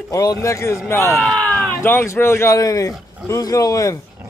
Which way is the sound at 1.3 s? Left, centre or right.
Centre.